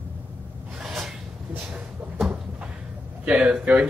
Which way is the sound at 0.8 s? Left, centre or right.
Centre.